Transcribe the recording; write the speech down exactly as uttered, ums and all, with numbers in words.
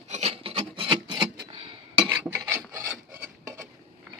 (no speech)